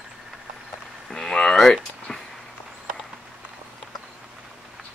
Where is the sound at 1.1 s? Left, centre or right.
Centre.